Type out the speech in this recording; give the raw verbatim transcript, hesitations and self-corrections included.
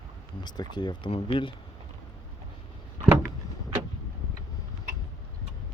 Ось такий автомобіль.